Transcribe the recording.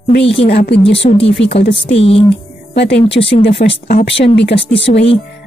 Breaking up with you so difficult as staying. But I'm choosing the first option because this way,